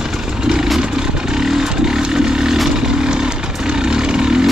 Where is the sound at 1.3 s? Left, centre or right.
Centre.